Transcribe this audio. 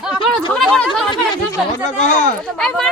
করো, ঝগড়া করো, ঝগড়া করো, ঝগড়া কর।